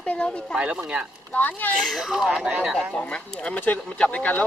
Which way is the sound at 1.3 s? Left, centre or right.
Left.